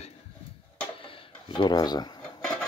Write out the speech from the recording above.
Зараза.